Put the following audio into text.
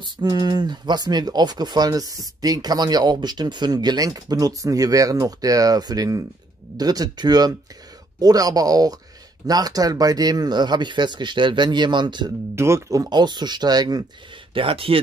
Was mir aufgefallen ist, den kann man ja auch bestimmt für ein Gelenk benutzen. Hier wäre noch der für den dritte Tür. Oder aber auch Nachteil bei dem habe ich festgestellt, wenn jemand drückt, um auszusteigen, der hat hier